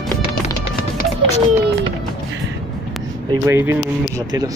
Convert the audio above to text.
Ay, güey, vienen unos rateros.